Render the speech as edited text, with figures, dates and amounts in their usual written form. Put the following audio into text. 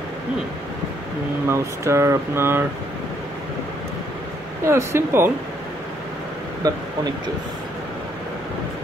মাউসটার আপনার simple but অনেক জোস।